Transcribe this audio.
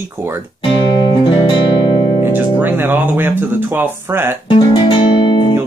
chord and just bring that all the way up to the 12th fret, and you'll